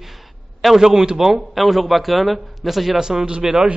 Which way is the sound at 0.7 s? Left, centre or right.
Centre.